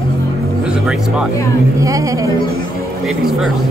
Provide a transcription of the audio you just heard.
This is a great spot. Yeah. Baby's first.